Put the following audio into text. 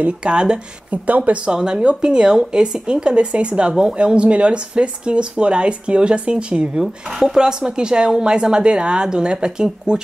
Delicada. Então, pessoal, na minha opinião, esse Incandessence da Avon é um dos melhores fresquinhos florais que eu já senti, viu? O próximo aqui já é um mais amadeirado, né? Para quem curte